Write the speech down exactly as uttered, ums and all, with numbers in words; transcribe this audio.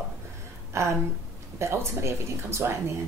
Um, but ultimately everything comes right in the end.